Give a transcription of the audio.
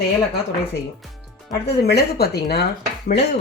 ஏலக்காய் துணை செய்யும். அடுத்தது மிளகு பார்த்திங்கன்னா, மிளகு.